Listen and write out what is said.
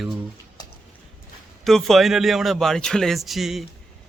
তো ফাইনালি আমরা বাড়ি চলে এসেছি।